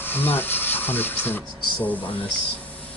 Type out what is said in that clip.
I'm not 100% sold on this.